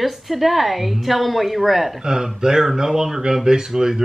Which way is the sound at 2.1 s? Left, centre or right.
Right.